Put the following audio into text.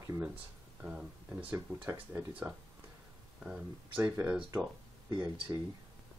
Document in a simple text editor. Save it as .bat.